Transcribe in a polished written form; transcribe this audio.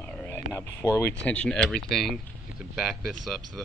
All right, now before we tension everything, you have to back this up so the